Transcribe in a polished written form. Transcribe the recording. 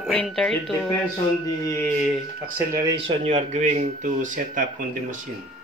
Printer It depends on the acceleration you are going to set up on the machine.